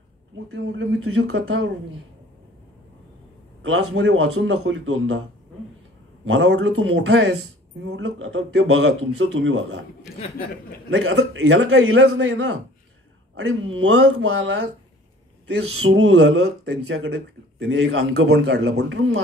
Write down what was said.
मग ते म्हटलं, मी तुझी कथा क्लासमध्ये वाचून दाखवली दोनदा, मला वाटलं तू मोठा आहेस. मी म्हटलं आता ते बघा तुमचं तुम्ही बघा, नाही का, आता ह्याला काही इलाज नाही ना. आणि मग मला ते सुरू झालं त्यांच्याकडे, त्यांनी एक अंक पण काढला, पण.